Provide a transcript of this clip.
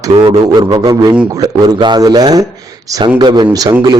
தோடு, ஒரு பக்கம் வெண்குடை, ஒரு காதுல சங்க வெண் சங்குல.